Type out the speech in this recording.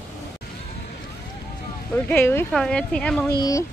Okay, we found Auntie Emily.